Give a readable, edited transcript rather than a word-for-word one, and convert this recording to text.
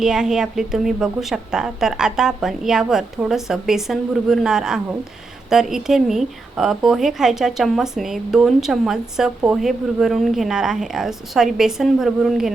आहे आपली, तुम्ही बघू शकता. तर आता आपण यावर थोडंसं बेसन भुरभुरणार आहोत. तर इथे मी पोहे खायच्या चम्मचने 2 चम्मच पोहे भुरभुरून घेणार आहे, सॉरी, बेसन भुरभुरून घेणार.